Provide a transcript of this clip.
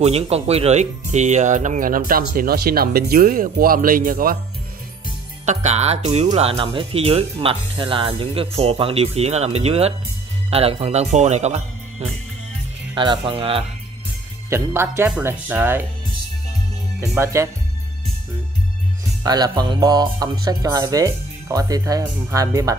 Của những con QRX thì 5500 thì nó sẽ nằm bên dưới của âm ly nha các bác. Tất cả chủ yếu là nằm hết phía dưới, mạch hay là những cái phần điều khiển nó nằm bên dưới hết. Hay là cái phần tăng phô này các bác. Hay là phần chỉnh bass treble rồi này, đấy, chỉnh bass treble. Hay là phần bo âm sắc cho hai vế, các bác thấy hai bên mặt.